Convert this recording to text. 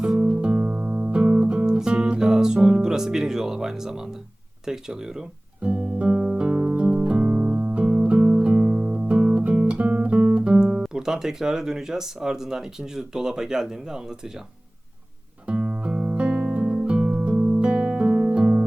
Si, la, sol. Burası birinci dolap aynı zamanda. Tek çalıyorum. Buradan tekrara döneceğiz. Ardından ikinci dolaba geldiğimde anlatacağım.